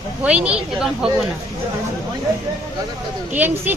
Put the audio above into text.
হইনি এবং হব না। টিএমসি।